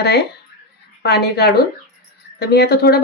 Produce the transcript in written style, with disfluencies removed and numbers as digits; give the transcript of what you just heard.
आहे पाणी काढून. तर मी आता थोडं.